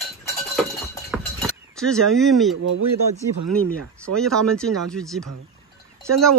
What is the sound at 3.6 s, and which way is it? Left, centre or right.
Speech, right.